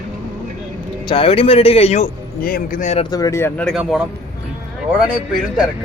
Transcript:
ചായകുടിയും പരിപാടി കഴിഞ്ഞു. ഇനി നമുക്ക് നേരെ അടുത്ത പരിപാടി എണ്ണ എടുക്കാൻ പോകണം. റോഡാണെങ്കിൽ പെരും തിരക്ക്.